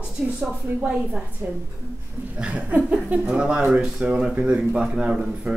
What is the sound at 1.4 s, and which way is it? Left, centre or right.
Speech, right.